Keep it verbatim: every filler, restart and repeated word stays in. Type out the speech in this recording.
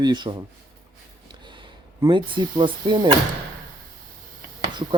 Ми ці пластини шукаємо.